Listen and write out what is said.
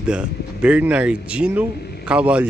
Bernardino